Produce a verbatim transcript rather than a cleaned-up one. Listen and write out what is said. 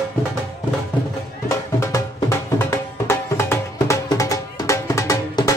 (no speech)